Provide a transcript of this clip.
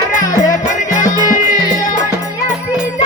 रे परगेती.